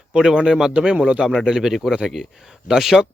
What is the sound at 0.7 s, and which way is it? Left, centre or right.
Speech, right.